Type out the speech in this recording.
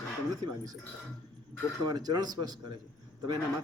તમે નથી માગી શકતા. કોઈક તમારે ચરણ સ્પર્શ કરે છે, તમે એના માથે.